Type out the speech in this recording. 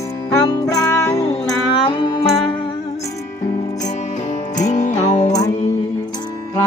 อำพรางน้ำมา ทิ้งเอาไว้